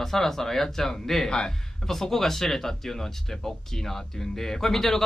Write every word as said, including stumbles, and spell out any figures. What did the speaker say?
サラサラやっちゃうんで、はい。やっぱそこが知れたっていうのはちょっとやっぱ大きいなっていうんで、これ見てる。